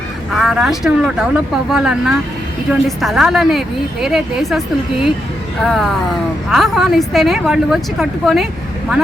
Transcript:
ఆ రాష్ట్రంలో డెవలప్ అవ్వాలన్నా ఇటువంటి స్థలాలు అనేవి వేరే దేశస్తులకి ఆహ్వానిస్తేనే వాళ్ళు వచ్చి కట్టుకొని మన.